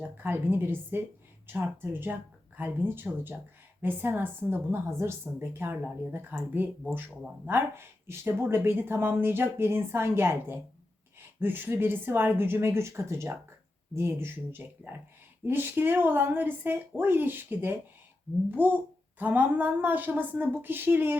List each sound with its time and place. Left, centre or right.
0.0 s speech: right